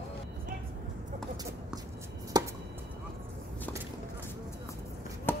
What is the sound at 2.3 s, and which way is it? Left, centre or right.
Chop, centre.